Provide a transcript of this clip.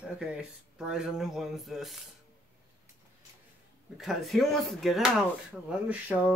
Okay, Spryzen wins this. Because he wants to get out. Let me show